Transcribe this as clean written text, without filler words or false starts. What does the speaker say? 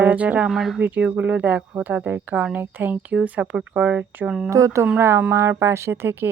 যারা আমার ভিডিওগুলো দেখো তাদেরকে অনেক thank you support করার জন্য। তো তোমরা আমার পাশে থেকে।